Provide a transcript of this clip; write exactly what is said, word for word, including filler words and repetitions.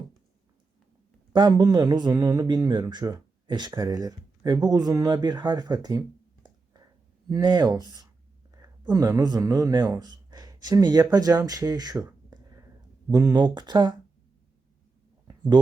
Ben bunların uzunluğunu bilmiyorum şu eş karelerin. Ve bu uzunluğa bir harf atayım. N olsun. Bunların uzunluğu ne olsun? Şimdi yapacağım şey şu. Bu nokta.